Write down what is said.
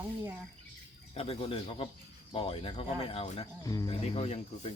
เมีย ถ้าเป็นคนอื่นเขาก็ปล่อยนะเขาก็ไม่เอานะแต่นี่เขายังคือเป็น